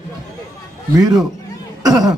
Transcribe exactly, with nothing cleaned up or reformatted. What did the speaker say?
మీరు.